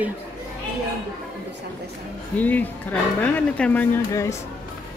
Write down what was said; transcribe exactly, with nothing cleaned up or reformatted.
Iya, untuk, untuk santai-santai. Ih, keren banget nih temanya, guys.